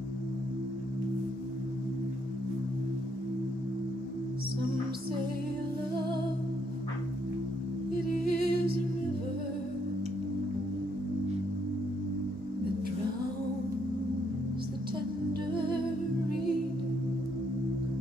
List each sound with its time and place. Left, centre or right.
8.3 s music: right